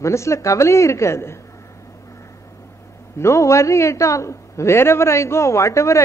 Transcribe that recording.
மனசுல கவலையே இருக்காது. No worry at all. Wherever I go, whatever.